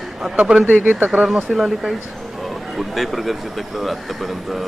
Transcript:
आतापर्यंत एकही तक्रार नसेल आली काहीच? कोणत्याही प्रकारची तक्रार आत्तापर्यंत.